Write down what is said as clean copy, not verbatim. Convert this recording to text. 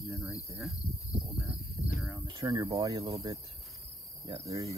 And then right there, hold that, and then around there. Turn your body a little bit. Yeah, there you go.